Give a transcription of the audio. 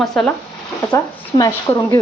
मसाला असा स्मॅश करून घेऊ.